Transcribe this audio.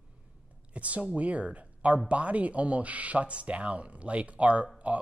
It's so weird. Our body almost shuts down. Like